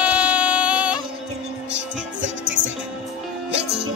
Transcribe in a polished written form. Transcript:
1977. Let's.